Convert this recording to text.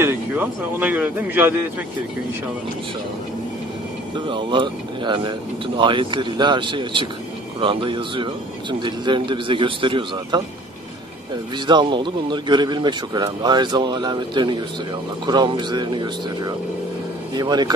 Gerekiyor ve ona göre de mücadele etmek gerekiyor inşallah. İnşallah. Tabii Allah yani bütün ayetleriyle her şey açık. Kur'an'da yazıyor. Bütün delillerini de bize gösteriyor zaten. Yani vicdanlı olup onları görebilmek çok önemli. Her zaman alametlerini gösteriyor Allah. Kur'an mucizelerini gösteriyor. İman.